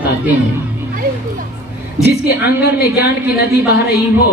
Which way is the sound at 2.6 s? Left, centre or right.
Left.